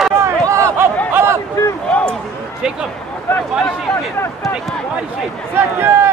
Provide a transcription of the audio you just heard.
Up, up, up. Jacob, body shape, kid. Jacob, body shape. Second.